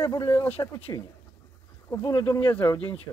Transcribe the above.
Treburile așa cu cine? Cu bunul Dumnezeu din cer.